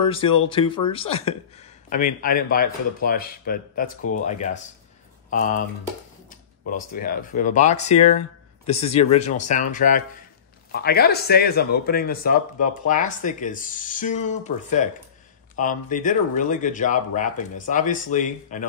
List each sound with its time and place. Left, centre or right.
0.0 s speech: centre
6.7 s speech: left